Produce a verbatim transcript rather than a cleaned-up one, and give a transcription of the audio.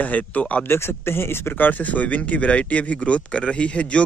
है। तो आप देख सकते हैं इस प्रकार से सोयाबीन की वैरायटी अभी ग्रोथ कर रही है। जो।